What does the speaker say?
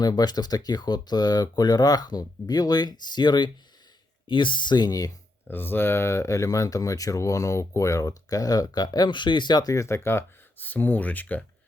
Бачите, в таких от кольорах, ну, білий, сірий і синій з елементами червоного кольору. От КМ-60 є така смужечка.